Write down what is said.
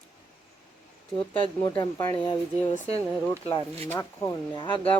જોતા જ મોઢામાં પાણી આવી જાય હશે ને રોટલા ને માખણ ને આ ગામ.